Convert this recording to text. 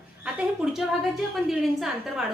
आता हे पुढच्या भागात जे आपण 1.5 इंच अंतर वाढवलं.